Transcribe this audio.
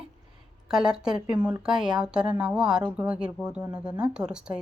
Colour therapy ಮೂಲಕ ಯಾವ ಥರ ನಾವು ಆರೋಗ್ಯವಾಗಿರ್ಬೋದು ಅನ್ನೋದನ್ನು ತೋರಿಸ್ತಾ.